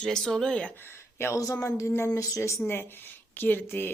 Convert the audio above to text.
Süresi oluyor ya. Ya o zaman dinlenme süresine girdi.